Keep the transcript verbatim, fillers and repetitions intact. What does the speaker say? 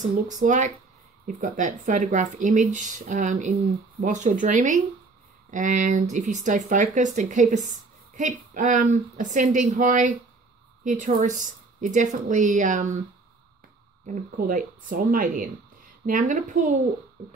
Looks like. You've got that photograph image um, in whilst you're dreaming, and if you stay focused and keep us keep um, ascending high here, Taurus, you're definitely um, going to call that soulmate in. Now I'm going to pull